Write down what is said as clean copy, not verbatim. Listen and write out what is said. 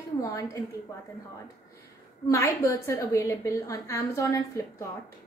You Want and Teapot and Hot. My books are available on Amazon and Flipkart.